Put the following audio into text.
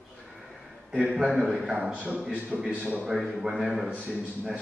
A plenary council is to be celebrated whenever it seems